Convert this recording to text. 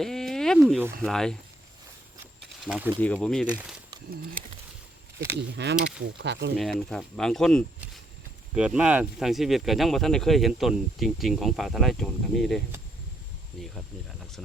ต็มอยู่หลาย บางพื้นที่ก็บ่มีเด้ ตะกี้หามาปลูกคักเลย แม่นครับ บางคนเกิดมาทางชีวิตก็ยังบ่ทันได้เคยเห็นต้นจริง ๆ ของฟ้าทะลายโจรก็มีเด้ นี่ครับนี่แหละลักษณะ